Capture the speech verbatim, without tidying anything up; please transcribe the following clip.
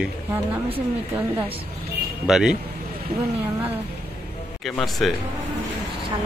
হ্যাঁ, নাম হচ্ছে মিটন দাস। বাড়ি? গনিয়ামালা। কে মারছে?